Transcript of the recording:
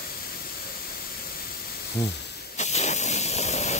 (no speech)